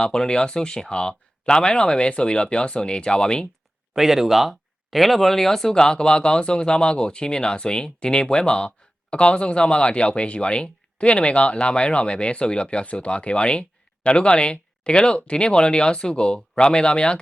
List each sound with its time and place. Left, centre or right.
0.0 s speech: centre
3.9 s speech: centre; by 17.2 s left